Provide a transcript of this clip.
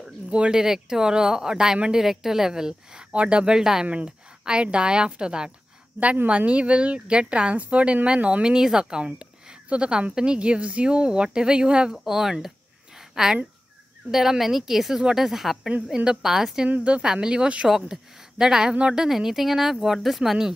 gold director or a diamond director level or double diamond, I die after that. That money will get transferred in my nominee's account. So the company gives you whatever you have earned. And there are many cases what has happened in the past, and the family was shocked that I have not done anything and I have got this money.